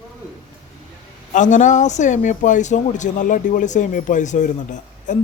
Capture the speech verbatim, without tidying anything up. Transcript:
അങ്ങനെ ആ സേമിയ പായസവും കുടിച്ച്, നല്ല അടിപൊളി സേമിയ പായസം വരുന്നുണ്ട്.